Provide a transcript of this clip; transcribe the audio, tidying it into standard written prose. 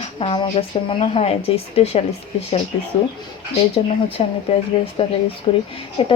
আমার কাছে মনে হয় যে স্পেশাল স্পেশাল কিছু, এই জন্য হচ্ছে আমি পেঁয়াজ বেরেস্তাটা ইউজ করি। এটা।